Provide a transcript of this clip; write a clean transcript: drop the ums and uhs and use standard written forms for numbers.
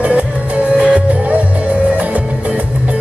(no speech)